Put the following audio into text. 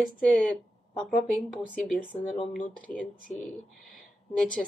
Este aproape imposibil să ne luăm nutrienții necesari.